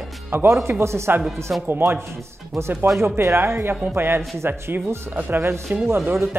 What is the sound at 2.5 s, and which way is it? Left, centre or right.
A man's voice, right.